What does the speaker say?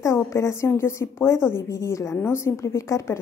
Esta operación yo sí puedo dividirla, no simplificar, pero